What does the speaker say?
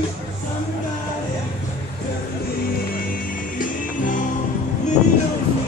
Somebody to lean on. Lean on.